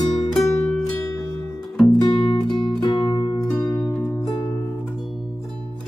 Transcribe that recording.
(no speech)